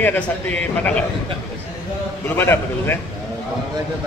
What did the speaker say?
Ada sate Padang nggak? Belum ada, Pak Dubes ya?